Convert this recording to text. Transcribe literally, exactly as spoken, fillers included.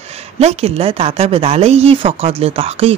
لكن لا تعتمد عليه فقط لتحقيق.